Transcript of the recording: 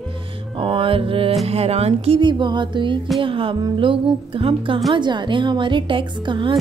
और हैरानगी भी बहुत हुई कि हम कहाँ जा रहे हैं, हमारे टैक्स कहाँ।